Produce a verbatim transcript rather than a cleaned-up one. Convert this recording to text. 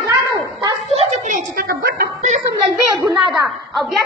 ګرانو، تاسو سوچ وکړئ چې تکبر په خپله څومره لویه ګناه ده، او بیا.